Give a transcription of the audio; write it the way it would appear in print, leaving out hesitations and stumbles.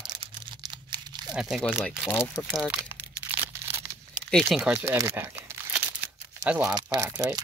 I think it was like 12 per pack. 18 cards for every pack. That's a lot of packs, right?